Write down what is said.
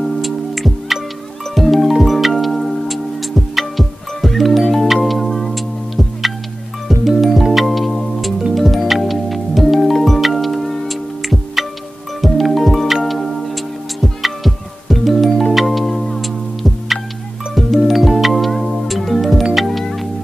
(no speech)